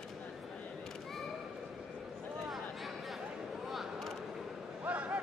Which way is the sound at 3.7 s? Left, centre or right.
Centre.